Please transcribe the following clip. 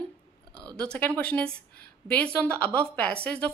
The second question is, based on the above passage, the